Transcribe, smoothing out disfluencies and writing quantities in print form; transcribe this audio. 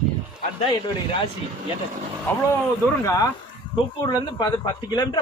அதுதான் என்னுடைய ராசி. என்ன அவ்வளோ தூரங்க, தூப்பூர்லேருந்து 10 கிலோமீட்டர்.